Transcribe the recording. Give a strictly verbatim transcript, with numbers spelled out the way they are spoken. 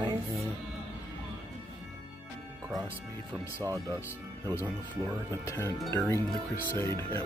Cross made from sawdust that was on the floor of a tent during the crusade at